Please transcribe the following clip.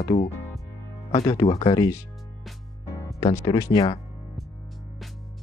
Ada dua garis, dan seterusnya.